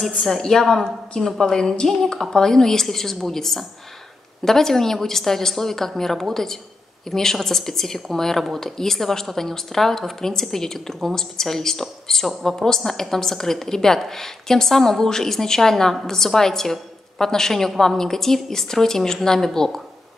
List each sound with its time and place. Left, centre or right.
0.4 s a woman's voice: centre